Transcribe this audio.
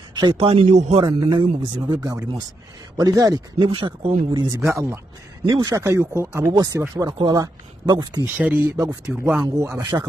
Shayitani niwe uhorana nawe mu buzima bwe bwa buri munsi. Walidhalik, niba ushaka kuba mu burinzi bwa Allah, niba ushaka yuko abo bose bashobora kuba bagufitiye ishyari, bagufitiye urwango, abashaka.